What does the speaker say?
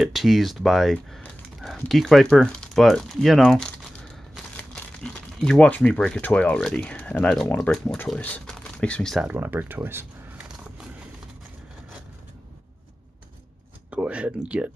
Get teased by GeekViper, but you know, you watch me break a toy already, and I don't want to break more toys. Makes me sad when I break toys. Go ahead and get